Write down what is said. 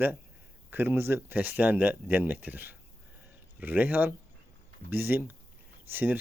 Kırmızı fesleğen de denmektedir. Reyhan bizim sinir